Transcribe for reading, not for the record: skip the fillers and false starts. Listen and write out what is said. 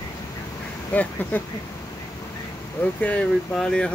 Okay, everybody, I